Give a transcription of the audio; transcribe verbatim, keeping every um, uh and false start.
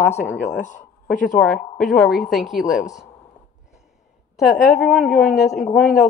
Los Angeles, which is where which is where we think he lives. To everyone viewing this, including those